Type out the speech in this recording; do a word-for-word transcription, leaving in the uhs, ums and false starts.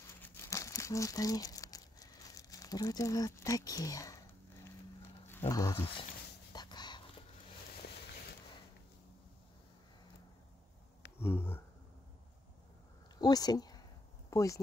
Вот они вроде вот такие. Обалдеть. Такая вот. Осень поздняя.